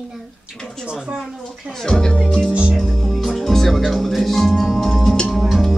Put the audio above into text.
If there's a far more care. See how I get They give a shit. They probably We'll see how we get on with this.